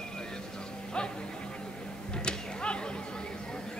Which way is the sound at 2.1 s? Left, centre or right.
Left.